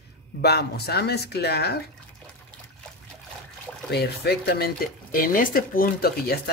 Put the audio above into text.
Vamos a mezclar perfectamente. En este punto que ya está